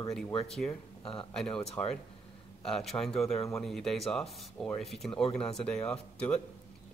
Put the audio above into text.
Already work here. I know it's hard. Try and go there on one of your days off, or if you can organize a day off, do it.